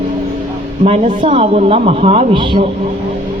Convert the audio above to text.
മനസ്സാകുന്ന Mahavishnu.